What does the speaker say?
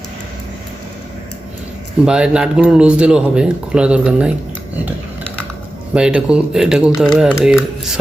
বা এই নাটগুলো লুজ দিলেও হবে, খোলার দরকার নাই। এটা বা এটা খুলতে হবে। আর এই।